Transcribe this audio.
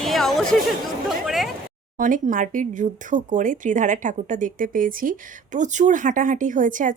অবশেষে যুদ্ধ করে অনেক মারপিট যুদ্ধ করে ত্রিধারার ঠাকুরটা দেখতে পেয়েছি। প্রচুর হাঁটাহাঁটি হয়েছে।